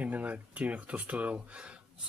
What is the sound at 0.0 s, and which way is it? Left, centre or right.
Speech, right.